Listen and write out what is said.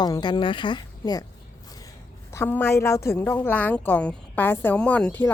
ล่องกันนะคะ เนี่ย ทำไมเราถึงต้องล้างกล่องปลาแซลมอนที่เรา